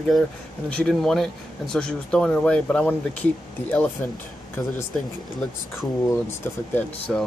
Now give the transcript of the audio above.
Together, and then she didn't want it, and so she was throwing it away, but I wanted to keep the elephant because I just think it looks cool and stuff like that. So.